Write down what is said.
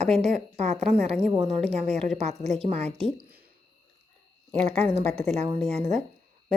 അപ്പോൾ എന്റെ പാത്രം നിറഞ്ഞു പോകുന്നതുകൊണ്ട് ഞാൻ വേറൊരു പാത്രത്തിലേക്ക് മാറ്റി. ഇളക്കാനൊന്നും പറ്റത്തില്ല, അതുകൊണ്ട് ഞാനത്.